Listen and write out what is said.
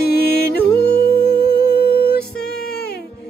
Nous.